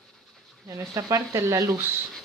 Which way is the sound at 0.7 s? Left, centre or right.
Right.